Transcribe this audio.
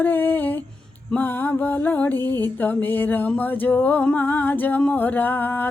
રે માવલડી, તમે રમજો માં જમરા.